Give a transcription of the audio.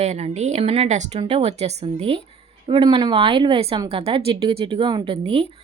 వేయాలండి. ఏమైనా డస్ట్ ఉంటే వచ్చేస్తుంది. ఇప్పుడు మనం ఆయిల్ వేసాం కదా, జిడ్డుగా జిడ్డుగా ఉంటుంది.